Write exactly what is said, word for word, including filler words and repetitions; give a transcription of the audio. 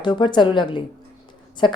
पाठोपाठ चालू लागले. सकाळी.